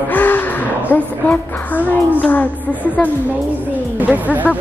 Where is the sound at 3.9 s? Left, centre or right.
Right.